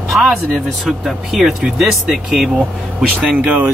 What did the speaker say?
Positive is hooked up here through this thick cable, which then goes